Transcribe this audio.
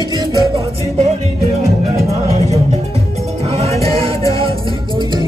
Kí bẹ́bọ̀ tí mo ní dé òun ẹ̀ máa yọ̀. Alẹ́ àdá.